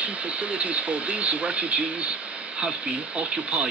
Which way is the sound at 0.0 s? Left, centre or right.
Right.